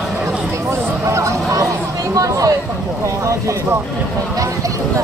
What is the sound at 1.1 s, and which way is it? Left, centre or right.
Music, right.